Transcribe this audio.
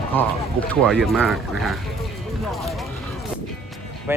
ก็กรุ๊ปทัวร์เยอะมากนะฮะ